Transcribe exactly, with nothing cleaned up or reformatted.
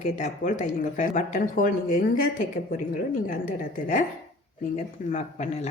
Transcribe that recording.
ஏற்றாற்போல் தையுங்க. Button whole நீங்கள் எங்கே தைக்க போகிறீங்களோ நீங்கள் அந்த இடத்துல நீங்கள் மார்க் பண்ணலாம்.